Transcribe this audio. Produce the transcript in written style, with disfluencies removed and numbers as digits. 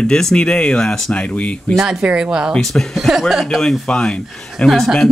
Disney day last night. We Not very well. We're doing fine, and we spent.